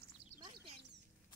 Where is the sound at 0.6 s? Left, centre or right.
Right.